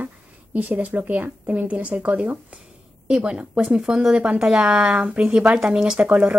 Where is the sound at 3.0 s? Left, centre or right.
Centre.